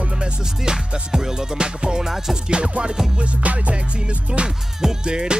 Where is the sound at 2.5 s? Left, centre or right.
Right.